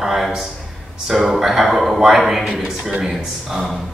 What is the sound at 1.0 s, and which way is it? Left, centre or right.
A man's voice, centre.